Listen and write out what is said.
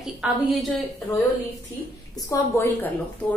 कि अब ये जो रोयो लीफ थी इसको आप बॉईल कर लो, तोड़।